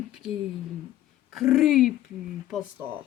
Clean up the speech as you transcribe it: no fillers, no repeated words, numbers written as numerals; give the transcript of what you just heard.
Creepy, creepy pasta.